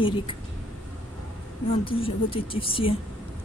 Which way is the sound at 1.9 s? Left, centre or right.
Centre.